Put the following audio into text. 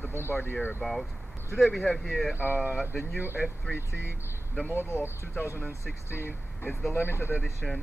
The Bombardier about. Today we have here the new F3T, the model of 2016. It's the limited edition.